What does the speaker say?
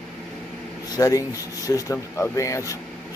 Settings, Systems, Advanced.